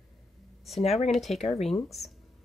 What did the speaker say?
So now we're going to take our rings.